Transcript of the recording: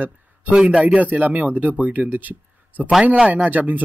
So இந்த ideas எல்லாமே வந்துட்டு போயிட்டு இருந்துச்சு. ஸோ ஃபைனலாக என்னாச்சு அப்படின்னு.